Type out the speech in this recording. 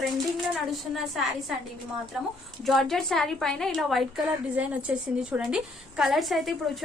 Trending లో నడుస్తున్న శారీస్ అండి ఇవి మాత్రము. జార్జెట్ శారీ పైన ఇలా white colour design వచ్చేసింది చూడండి. కలర్స్ అయితే ఇప్పుడు.